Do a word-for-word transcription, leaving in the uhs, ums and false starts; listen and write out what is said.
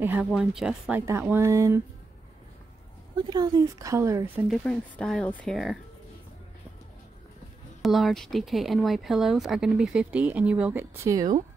They have one just like that one. Look at all these colors and different styles here. The large D K N Y pillows are gonna be fifty and you will get two.